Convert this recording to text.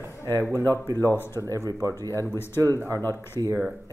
will not be lost on everybody, and we still are not clear.